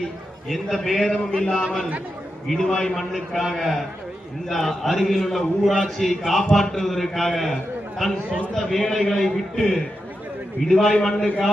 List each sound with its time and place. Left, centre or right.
0.4 s a man's voice: centre
1.0 s a man's voice: centre
2.5 s a man's voice: centre
3.1 s a man's voice: centre